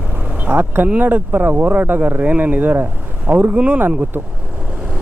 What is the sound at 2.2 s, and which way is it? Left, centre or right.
Speech, right.